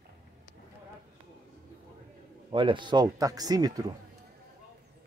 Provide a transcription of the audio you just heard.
Olha só o taxímetro.